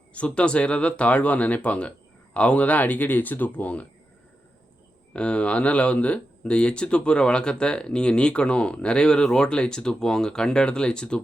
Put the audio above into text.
சுத்தம் செய்கிறத தாழ்வாக நினைப்பாங்க. அவங்க தான் அடிக்கடி எச்சி துப்புவாங்க. அதனால் வந்து இந்த எச்சி துப்புற வழக்கத்தை நீங்கள் நீக்கணும். நிறைய பேர் ரோட்டில் எச்சி துப்புவாங்க, கண்ட இடத்துல எச்சி.